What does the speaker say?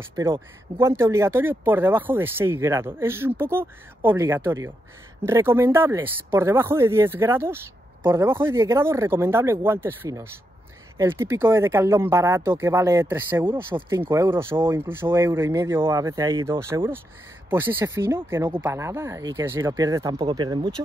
Pero guante obligatorio por debajo de 6 grados, eso es un poco obligatorio. Recomendables por debajo de 10 grados, por debajo de 10 grados recomendable guantes finos. El típico de Decathlon barato que vale 3 euros o 5 euros o incluso euro y medio, a veces hay 2 euros, pues ese fino que no ocupa nada y que si lo pierdes tampoco pierdes mucho.